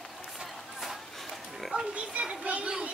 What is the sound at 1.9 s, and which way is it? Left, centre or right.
Children playing, right.